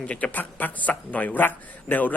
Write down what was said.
อยากจะพักพักสักหน่อยรักแนว